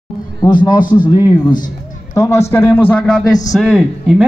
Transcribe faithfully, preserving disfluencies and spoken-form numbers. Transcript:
Os nossos livros. Então nós queremos agradecer.